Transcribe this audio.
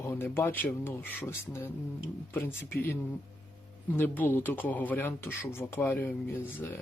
Не бачив, ну, щось не, в принципі, і не було такого варіанту, щоб в акваріумі з